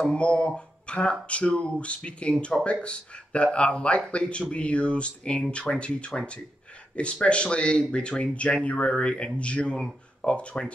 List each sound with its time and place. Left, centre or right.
0.0 s speech: left